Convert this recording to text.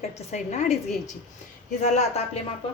इकडच्या साईडनं 2.5 घ्यायची. हे झालं आता आपले माप.